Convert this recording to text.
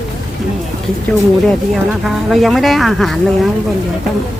นี่คิจูหมูแดดเดียวนะคะ เรายังไม่ได้อาหารเลยนะทุกคนเดี๋ยวต้อง